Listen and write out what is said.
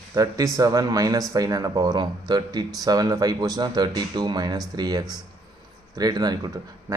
37 minus 5 என்னப்பா வரும்? 37இல் 5 போச்சுன்னா 32 minus 3x greater than equal to.